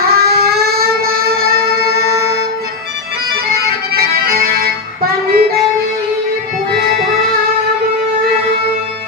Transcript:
Pandharpur.